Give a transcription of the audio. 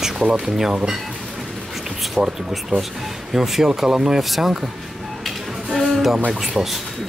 Ciocolată neagră. Și tot foarte gustos. E un fel ca la noi ovseancă? Da, mai gustos.